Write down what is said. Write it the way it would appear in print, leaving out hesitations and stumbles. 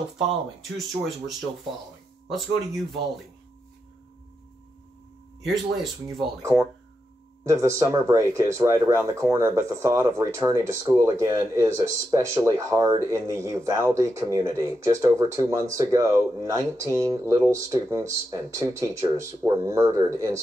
Following. Two stories we're still following. Let's go to Uvalde. Here's the latest from Uvalde. End of the summer break is right around the corner, but the thought of returning to school again is especially hard in the Uvalde community. Just over 2 months ago, 19 little students and 2 teachers were murdered in